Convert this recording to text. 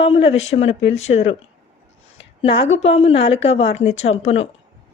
పాముల విషయమును పీల్చెదరు. నాగుపాము నాలుక వారిని చంపును.